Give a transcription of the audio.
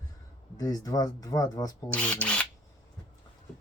Десь 2, 2, 2,5.